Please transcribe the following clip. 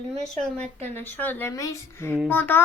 Sövmekten söylemiş. O da.